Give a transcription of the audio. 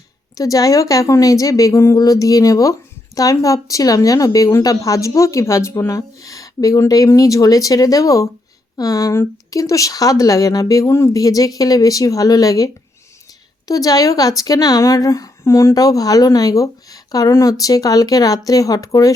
তো যাই হোক, এখন এই যে বেগুনগুলো দিয়ে নেব। তা আমি ভাবছিলাম জানো, বেগুনটা ভাজবো কি ভাজবো না, বেগুনটা এমনি ঝোলে ছেড়ে দেবো, কিন্তু স্বাদ লাগে না, বেগুন ভেজে খেলে বেশি ভালো লাগে। তো যাই হোক, আজকে না আমার মনটাও ভালো নাই গো, কারণ হচ্ছে কালকে রাত্রে হট করে।